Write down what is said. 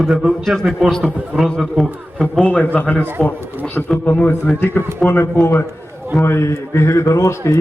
Буде величезний поштовх в розвитку футболу і взагалі спорту, тому що тут планується не тільки футбольне поле, але й бігові дорожки.